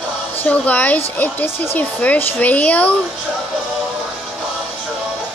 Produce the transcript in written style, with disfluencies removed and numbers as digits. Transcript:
So guys, if this is your first video,